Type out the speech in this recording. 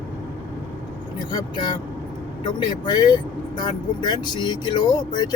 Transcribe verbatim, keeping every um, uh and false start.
นี่ครับจาก ตรงนี้ไปด่านพรมแดนสี่กิโลไป